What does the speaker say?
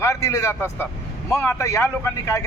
पगार दिले जात असतात. मग आता या लोकांनी काय?